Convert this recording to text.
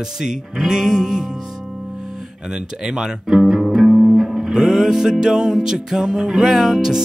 To C, knees. And then to A minor. Bertha, don't you come around to